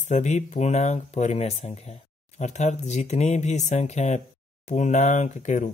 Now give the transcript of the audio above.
सभी पूर्णांक परिमेय संख्याएं, अर्थात जितनी भी संख्याएं पूर्णांक के रूप।